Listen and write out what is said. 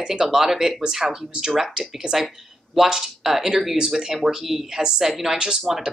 I think a lot of it was how he was directed, because I've watched interviews with him where he has said, you know, I just wanted to